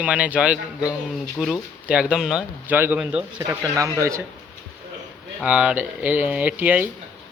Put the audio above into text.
মানে জয় গুরু তো একদম নয়, জয় গোবিন্দ সেটা একটা নাম রয়েছে। আর এটিআই।